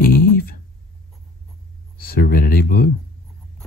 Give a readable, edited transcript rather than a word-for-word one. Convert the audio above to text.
Serenity Blue.